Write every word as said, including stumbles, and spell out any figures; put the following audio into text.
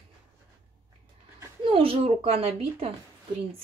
Ну, уже рука набита, в принципе.